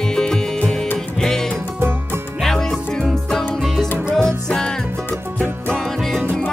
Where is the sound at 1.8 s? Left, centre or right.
Right.